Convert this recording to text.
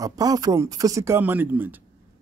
Apart from physical management.